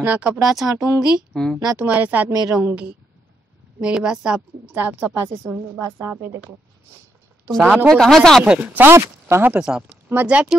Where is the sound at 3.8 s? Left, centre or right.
Centre.